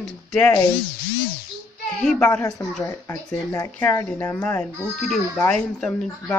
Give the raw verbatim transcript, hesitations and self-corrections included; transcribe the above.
The day, he bought her some drink. I did not care. I did not mind. What to do? Buy him something. Buy.